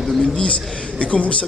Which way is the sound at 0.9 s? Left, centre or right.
Left.